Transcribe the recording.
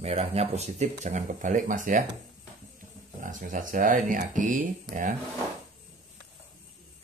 Merahnya positif, jangan kebalik Mas ya. Langsung saja ini aki ya.